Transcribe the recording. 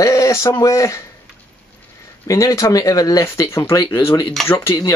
There somewhere. I mean, the only time it ever left it completely was when it dropped it in the